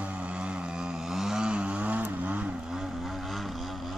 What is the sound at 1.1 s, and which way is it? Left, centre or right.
Vehicle, centre.